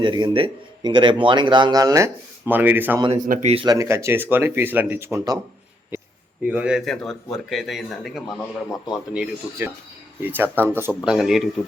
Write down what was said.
జరిగింది. ఇంకా రేపు మార్నింగ్ రాగానే మనం వీటికి సంబంధించిన పీసులన్నీ కట్ చేసుకొని పీసులు అంటించుకుంటాం. ఈ రోజు అయితే ఇంతవరకు వర్క్ అయితే అయిందండి. ఇంకా మన వాళ్ళు కూడా మొత్తం అంత నీట్గా తుడిచే, ఈ చెత్త అంతా శుభ్రంగా నీట్గా.